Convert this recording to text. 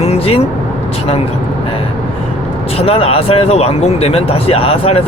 당진 천안간. 천안 아산에서 완공되면 다시 아산에서